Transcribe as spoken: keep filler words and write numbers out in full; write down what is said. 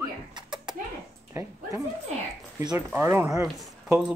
Here. Meredith, what's Hey, come on. in there? He's like, I don't have posable.